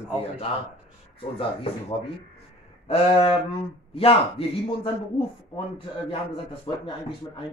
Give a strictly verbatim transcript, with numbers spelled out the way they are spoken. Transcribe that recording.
Auch Sind wir ja nicht da. dramatisch. Das ist unser Riesenhobby. Ähm, ja, wir lieben unseren Beruf und äh, wir haben gesagt, das wollten wir eigentlich mit allen.